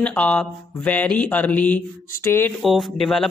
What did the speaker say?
In a very early state of development.